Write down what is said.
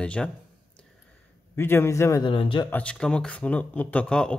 Videomu izlemeden önce açıklama kısmını mutlaka.